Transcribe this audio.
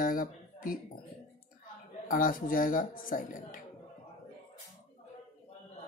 जाएगा PO, अड़ा हो जाएगा साइलेंट।